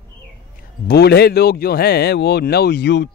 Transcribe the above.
बूढ़े लोग जो हैं वो नव।